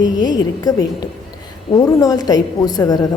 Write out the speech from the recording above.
இருக்க வேண்டும். ஒரு நாள் தைப்பூச விரதம்.